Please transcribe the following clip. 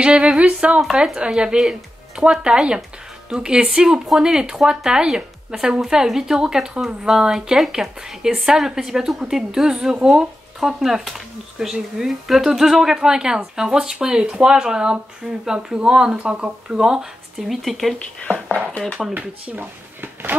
J'avais vu ça en fait, il y avait trois tailles. Donc, et si vous prenez les trois tailles, bah, ça vous fait à 8,80 € et quelques. Et ça, le petit plateau coûtait 2,39 €. Ce que j'ai vu. Plateau 2,95 €. En gros, si je prenais les trois, j'aurais un plus grand, un autre encore plus grand. C'était 8 et quelques. Je préférais prendre le petit, moi.